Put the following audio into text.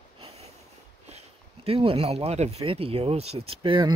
Doing a lot of videos. It's been